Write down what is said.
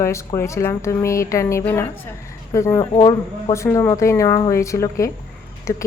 Choice করেছিলাম। তো মেয়ে এটা নেবে না, তো ওর পছন্দ মতোই নেওয়া হয়েছিল কেক। তো।